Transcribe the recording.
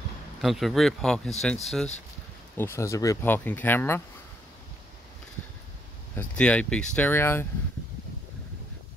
Comes with rear parking sensors, also has a rear parking camera, has DAB stereo.